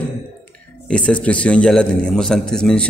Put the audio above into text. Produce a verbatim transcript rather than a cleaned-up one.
Esta expresión ya la teníamos antes mencionada.